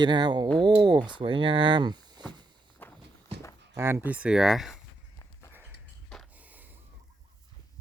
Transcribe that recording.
นะครับ โอ้ สวยงาม บ้านพี่เสือ